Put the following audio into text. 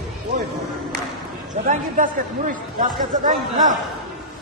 Ой. Задан гир дасткат, Муриш, дасткат задан гир, на.